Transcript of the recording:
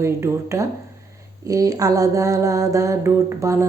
এই ডোটা। এই আলাদা আলাদা ডো বানানো।